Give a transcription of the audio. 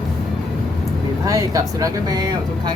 หรือไพ่กับสุนัขและแมวทุกครั้ง